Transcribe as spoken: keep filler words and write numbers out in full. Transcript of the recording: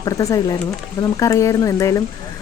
അപ്പുറത്തെ സൈഡിലായിരുന്നു. അപ്പോൾ നമുക്കറിയായിരുന്നു എന്തായാലും.